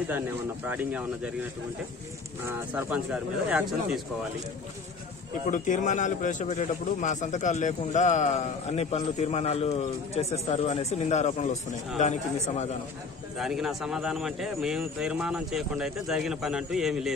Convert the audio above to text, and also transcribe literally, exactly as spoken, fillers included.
దాన్ని ఏమన్నా ఫ్రాడింగ్ ఏమన్నా జరిగినట్టు ఉంటే సర్పంచ్ గారి మీద యాక్షన్ తీసుకోవాలి. ఇప్పుడు తీర్మానాలు ప్రవేశపెట్టేటప్పుడు మా సంతకాలు లేకుండా అన్ని పనులు తీర్మానాలు చేసేస్తారు అనేసి నిందారోపణలు వస్తున్నాయి, దానికి మీ సమాధానం? దానికి నా సమాధానం అంటే మేము తీర్మానం చేయకుండా అయితే జరిగిన పని అంటూ ఏమీ లేదు.